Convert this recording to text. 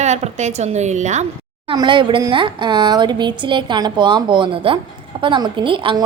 വേറെ പ്രത്യേകിച്ചൊന്നുമില്ല. നമ്മൾ ഇവിടുന്ന് ഒരു ബീച്ചിലേക്കാണ് പോകാൻ പോകുന്നത്. അപ്പോൾ നമുക്കിനി അങ്ങോട്ട്.